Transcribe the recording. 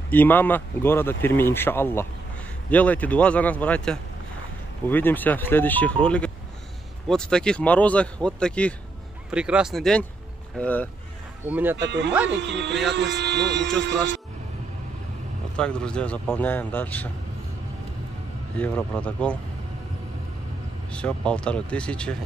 Имама города Перми, иншаллах. Делайте дуа за нас, братья. Увидимся в следующих роликах. Вот в таких морозах, вот таких прекрасный день. У меня такой маленький неприятность, но ничего страшного. Вот так, друзья, заполняем дальше европротокол. Все, 1500.